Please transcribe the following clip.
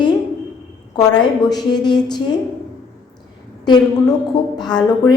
কড়াই বসিয়ে দিয়েছি। তেলগুলো খুব ভালো করে।